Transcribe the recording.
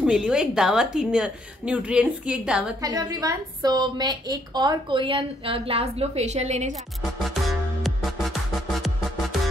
मिली हूँ, एक दावत थी न्यूट्रिएंट्स की, एक दावत। हेलो एवरीवन, सो मैं एक और Korean glass glow facial लेने जा।